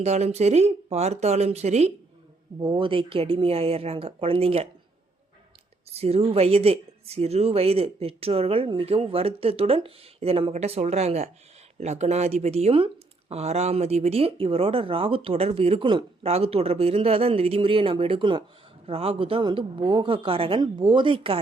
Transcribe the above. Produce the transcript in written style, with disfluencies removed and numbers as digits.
இருந்தாலும் சரி, பார்த்தாலும் சரி, போதைக்கு அடிமையாயிடுறாங்க குழந்தைங்க. சிறு வயது பெற்றோர்கள் மிகவும் வருத்தத்துடன் இதை நம்மக்கிட்ட சொல்கிறாங்க. லக்னாதிபதியும் ஆறாம் அதிபதியும் இவரோட ராகு தொடர்பு இருக்கணும். ராகு தொடர்பு இருந்தால் தான் இந்த விதிமுறையை நம்ம எடுக்கணும். ராகு தான் வந்து போகக்காரகன், போதைக்காரகன்.